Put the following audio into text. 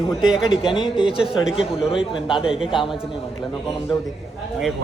होते एका ठिकाणी ते याचे सडके फुलं. रोहित म्हणे, दादा हे काही कामाचे नाही. म्हटलं नको मग जाऊ दे. मग एक.